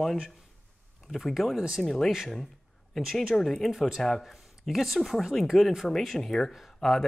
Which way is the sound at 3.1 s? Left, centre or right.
Centre.